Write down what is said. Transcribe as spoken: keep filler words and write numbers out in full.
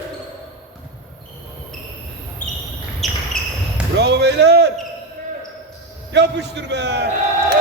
Bravo beyler. Yapıştır be.